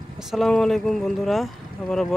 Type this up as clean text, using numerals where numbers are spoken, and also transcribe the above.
আসসালামু আলাইকুম বন্ধুরা, আবার।